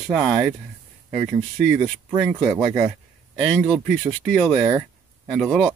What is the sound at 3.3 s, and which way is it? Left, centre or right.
Speech, centre.